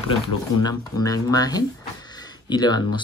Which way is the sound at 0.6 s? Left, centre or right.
Centre.